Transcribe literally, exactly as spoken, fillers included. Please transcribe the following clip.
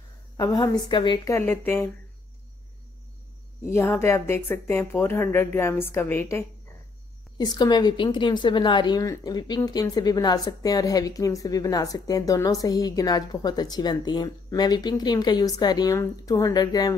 अब हम इसका वेट कर लेते हैं। यहाँ पे आप देख सकते हैं चार सौ ग्राम इसका वेट है। इसको मैं व्हिपिंग क्रीम से बना रही हूँ। व्हिपिंग क्रीम से भी बना सकते हैं और हैवी क्रीम से भी बना सकते हैं, दोनों से ही गनाश बहुत अच्छी बनती है। मैं व्हिपिंग क्रीम का यूज़ कर रही हूँ। दो सौ ग्राम।